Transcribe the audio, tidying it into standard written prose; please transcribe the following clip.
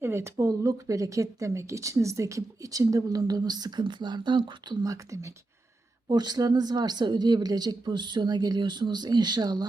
Evet, bolluk, bereket demek. İçinde bulunduğunuz sıkıntılardan kurtulmak demek. Borçlarınız varsa ödeyebilecek pozisyona geliyorsunuz inşallah.